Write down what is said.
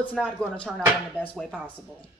It's not going to turn out in the best way possible.